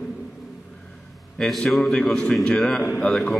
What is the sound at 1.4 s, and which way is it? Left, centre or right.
A man's voice, centre.